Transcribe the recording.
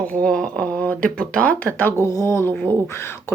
Депутата, так, голову.